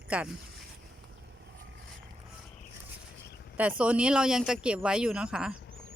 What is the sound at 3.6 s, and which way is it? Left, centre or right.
Speech, centre.